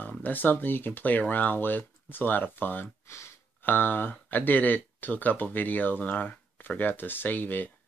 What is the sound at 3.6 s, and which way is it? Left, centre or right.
Speech, left.